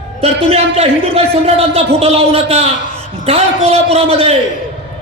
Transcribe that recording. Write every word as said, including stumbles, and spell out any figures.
तर तुम्ही आमच्या हिंदू सम्राटांचा फोटो लावू नका. काल कोल्हापुरामध्ये.